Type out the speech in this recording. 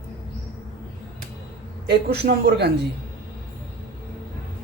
21 নম্বর কাঞ্জি।